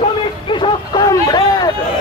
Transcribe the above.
শ্রমিক কৃষক কংগ্রেস।